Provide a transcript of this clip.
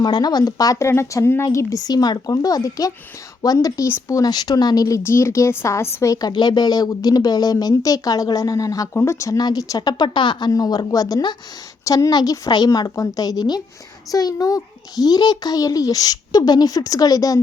ಮಾಡೋಣ. ಒಂದು ಪಾತ್ರೆನ ಚೆನ್ನಾಗಿ ಬಿಸಿ ಮಾಡಿಕೊಂಡು ಅದಕ್ಕೆ 1 ಟೀ ಸ್ಪೂನಷ್ಟು ನಾನಿಲ್ಲಿ ಜೀರಿಗೆ, ಸಾಸಿವೆ, ಕಡಲೆಬೇಳೆ, ಉದ್ದಿನಬೇಳೆ, ಮೆಂತ್ಯ ಕಾಳುಗಳನ್ನು ನಾನು ಹಾಕ್ಕೊಂಡು ಚೆನ್ನಾಗಿ ಚಟಪಟ ಅನ್ನೋವರೆಗೂ ಅದನ್ನು ಚೆನ್ನಾಗಿ ಫ್ರೈ ಮಾಡ್ಕೊತಾ ಇದ್ದೀನಿ. ಸೊ ಇನ್ನು ಹೀರೆಕಾಯಲ್ಲಿ ಎಷ್ಟು ಬೆನಿಫಿಟ್ಸ್ಗಳಿದೆ.